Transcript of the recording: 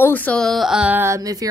Also, if you're